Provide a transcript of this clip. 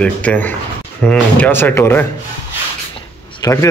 देखते हैं। क्या सेट हो रहा है? रख दिया।